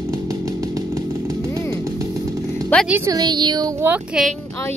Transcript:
But usually you walking or